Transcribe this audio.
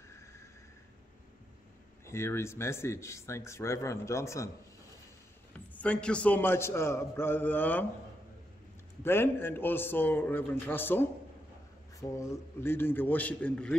Hear his message. Thanks, Reverend Johnson. Thank you so much, Brother Ben, and also Reverend Russell, for leading the worship and